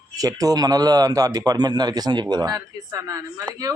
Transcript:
చెట్టు మనలో అంత డిపార్ట్మెంట్ నరికిస్తాను చెప్పు కదా. నరికిస్తానని మరి.